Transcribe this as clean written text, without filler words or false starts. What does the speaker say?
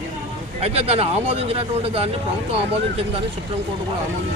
అయితే దాన్ని ఆమోదించినటువంటి దాన్ని ప్రభుత్వం ఆమోదించిన దాన్ని సుప్రీంకోర్టు కూడా ఆమోదించింది.